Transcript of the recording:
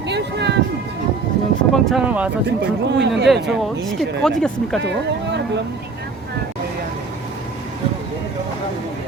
지금 소방차는 와서 지금 불 끄고 있는데 저거 쉽게 꺼지겠습니까, 저거?